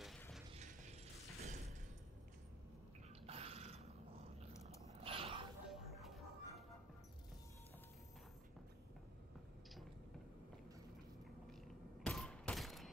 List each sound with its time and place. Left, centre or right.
0.0 s mechanisms: centre
0.5 s mechanisms: right
3.3 s a sound: centre
5.0 s gasp: centre
5.7 s music: centre
12.0 s fusillade: centre